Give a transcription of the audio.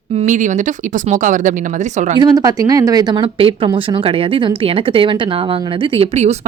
மீதி வந்துட்டு இப்போ ஸ்மோக்காக வருது அப்படின்ற மாதிரி சொல்கிறாங்க. இது வந்து பார்த்தீங்கன்னா எந்த விதமான பெய்ட் ப்ரொமோஷனும் கிடையாது. இது வந்துட்டு எனக்கு தேவைன்ட்டு நான் வாங்கினது. இது எப்படி யூஸ்